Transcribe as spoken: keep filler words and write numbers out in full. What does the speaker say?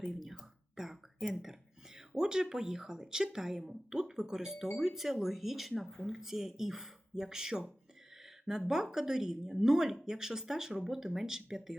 Гривнях. Так, Enter. Отже, поїхали. Читаємо. Тут використовується логічна функція if. Якщо надбавка дорівнює нуль, якщо стаж роботи менше п'яти.